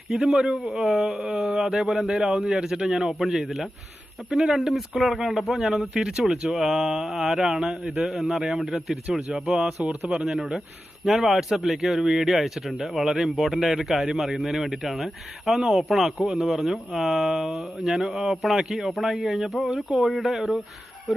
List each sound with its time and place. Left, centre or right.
0.1 s speech: centre
11.0 s speech: centre
19.6 s speech: centre
20.1 s speech: centre